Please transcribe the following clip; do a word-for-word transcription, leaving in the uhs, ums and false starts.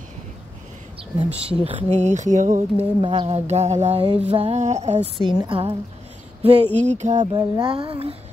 נמשיך לחיות במעגל האיבה, השנאה ואי קבלה.